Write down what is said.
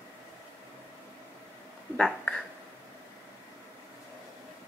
Back.